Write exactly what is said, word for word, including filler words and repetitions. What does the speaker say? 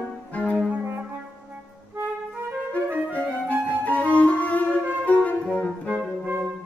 (no speech)